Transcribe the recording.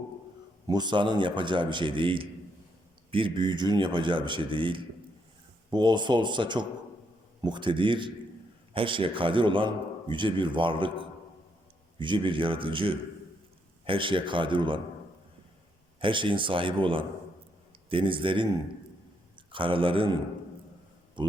Musa'nın yapacağı bir şey değil. Bir büyücünün yapacağı bir şey değil. Bu olsa olsa çok muktedir, her şeye kadir olan yüce bir varlık, yüce bir yaratıcı, her şeye kadir olan, her şeyin sahibi olan, denizlerin, karaların,